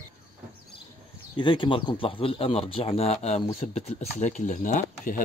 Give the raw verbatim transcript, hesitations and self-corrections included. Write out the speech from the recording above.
إذا كما راكم تلاحظوا الآن رجعنا مثبت الأسلاك لهنا في هذا.